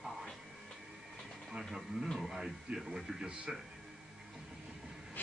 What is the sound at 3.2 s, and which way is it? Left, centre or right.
Speech, right.